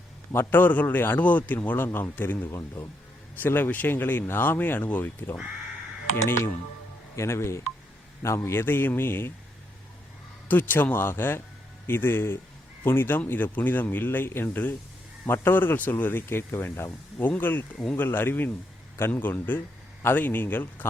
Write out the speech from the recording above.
மற்றவர்களுடைய அனுபவத்தின் மூலம் நாம் தெரிந்து கொண்டோம். சில விஷயங்களை நாமே அனுபவிக்கிறோம். எனவே நாம் எதையுமே துச்சமாக இது புனிதம், இது புனிதம் இல்லை என்று மற்றவர்கள் சொல்வதை கேட்க வேண்டாம். உங்கள் அறிவின் கண் கொண்டு அதை நீங்கள்.